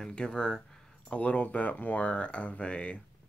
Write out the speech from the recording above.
And give her a little bit more of a